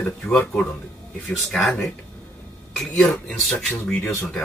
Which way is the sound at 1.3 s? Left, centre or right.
Centre.